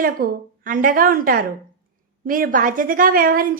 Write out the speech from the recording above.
అండగా ఉంటారు. మీరు బాధ్యతగా వ్యవహరించ.